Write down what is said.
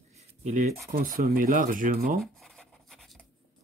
Il est consommé largement.